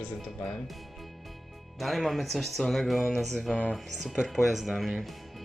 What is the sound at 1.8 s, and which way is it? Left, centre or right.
Speech, centre.